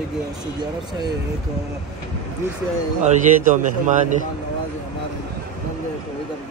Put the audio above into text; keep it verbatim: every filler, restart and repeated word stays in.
एक सऊदी अरब से है, एक दूर से है। और ये दो मेहमान हैं। मेहमान नवाज है हमारे बंदे तो इधर।